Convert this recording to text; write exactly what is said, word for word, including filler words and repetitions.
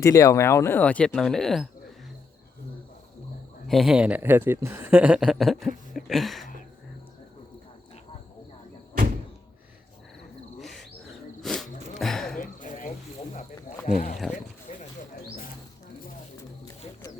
ที่แล้วแมวเนอะเช็ดหน่อยเนอะ แห่ๆเนี่ยเช็ด นี่ครับ